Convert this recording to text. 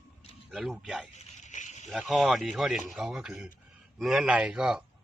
และลูกใหญ่ และข้อดีข้อเด่นของเขาก็คือ เนื้อในก็